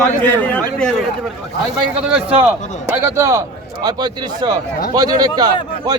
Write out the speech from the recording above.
I ভাই কত করছো? ভাই কত? আর 3500, 35 টাকা।